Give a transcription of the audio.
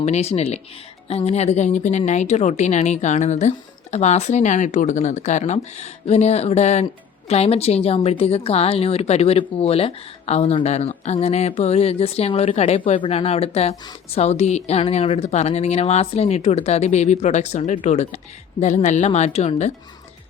കോമ്പിനേഷനല്ലേ. അങ്ങനെ അത് കഴിഞ്ഞ് പിന്നെ നൈറ്റ് റൊട്ടീനാണ് ഈ കാണുന്നത്. വാസലിനാണ് ഇട്ട് കൊടുക്കുന്നത്. കാരണം ഇവന് ഇവിടെ ക്ലൈമറ്റ് ചേഞ്ച് ആകുമ്പോഴത്തേക്ക് കാലിന് ഒരു പരുപരുപ്പ് പോലെ ആവുന്നുണ്ടായിരുന്നു. അങ്ങനെ ഇപ്പോൾ ഒരു ജസ്റ്റ് ഞങ്ങളൊരു കടയിൽ പോയപ്പോഴാണ് അവിടുത്തെ സൗദി ആണ് ഞങ്ങളുടെ അടുത്ത് പറഞ്ഞത്, ഇങ്ങനെ വാസലിൻ ഇട്ട് കൊടുത്താൽ മതി, ബേബി പ്രൊഡക്ട്സ് ഉണ്ട് ഇട്ട് കൊടുക്കാൻ. എന്തായാലും നല്ല മാറ്റമുണ്ട്.